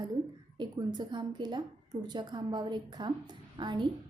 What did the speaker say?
घालून एक उंच खांब केला, पुढच्या खांबावर एक खांब आणि.